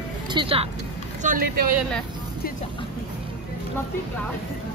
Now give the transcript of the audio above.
ထံကၠး, ကၠီလ့တဲဝဲလဲၣ်, ထံကၠး, လီၤတံၢ်ကျါ.